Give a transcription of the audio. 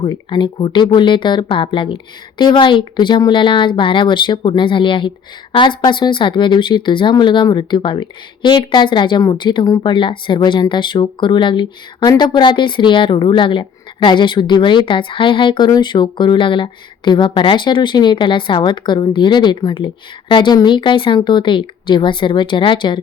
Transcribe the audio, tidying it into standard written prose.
होईल आणि खोटे बोलले तर पाप लागेल. तेव्हा ऐक, तुझ्या मुलाला आज 12 वर्ष पूर्ण झाली आहेत. आजपासून सातव्या दिवशी तुझा मुलगा मृत्यू पावेल. हे ऐकताच राजा मूर्छित होऊन पडला. सर्व जनता शोक करू लागली. अंतपुरातील स्त्रिया रडू लागल्या. राजा शुद्धीवर येताच हाय हाय करून शोक करू लागला. तेव्हा पराशर ऋषीने त्याला सावध करून धीर देत म्हटले, राजा, मी काय सांगतो ते ऐक. जेव्हा सर्व चराचर